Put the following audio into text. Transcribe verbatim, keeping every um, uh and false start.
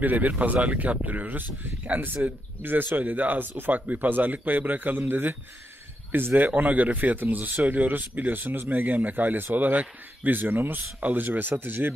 Birebir pazarlık yaptırıyoruz. Kendisi bize söyledi, az ufak bir pazarlık payı bırakalım dedi. Biz de ona göre fiyatımızı söylüyoruz. Biliyorsunuz M G Emlak ailesi olarak vizyonumuz alıcı ve satıcıyı